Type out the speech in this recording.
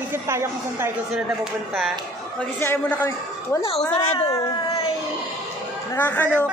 Isip tayo kung saan tayo susunod na pupunta. Mag-isip muna kami. Wala, oh, sarado oh. Nakakaloka.